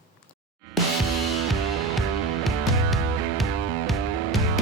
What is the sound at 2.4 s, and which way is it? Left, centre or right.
Music, centre.